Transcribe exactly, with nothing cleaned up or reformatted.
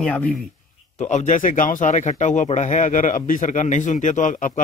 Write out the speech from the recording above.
अभी भी। तो अब जैसे गांव सारा इकट्ठा हुआ पड़ा है, अगर अब भी सरकार नहीं सुनती है तो आपका।